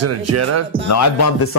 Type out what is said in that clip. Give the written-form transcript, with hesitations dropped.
In a Jetta? No, I bumped this.